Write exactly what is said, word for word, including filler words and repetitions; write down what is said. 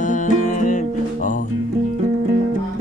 All.